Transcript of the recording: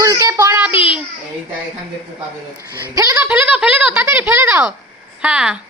ফুলকে পড়াবি। এইটা এখান থেকে পোকা বেরোচ্ছে। ফেলে দাও, ফেলে দাও, ফেলে দাও, তাড়াতাড়ি ফেলে দাও। হ্যাঁ।